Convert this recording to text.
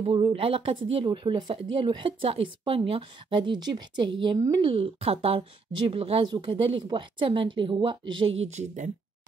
العلاقات ديالو والحلفاء ديالو، حتى اسبانيا غادي تجيب حتى هي من قطر تجيب الغاز، وكذلك بواحد الثمن اللي هو جيد جدا.